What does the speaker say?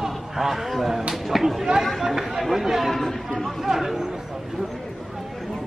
Ah be.